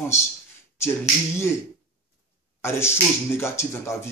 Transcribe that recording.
Tu es lié à des choses négatives dans ta vie.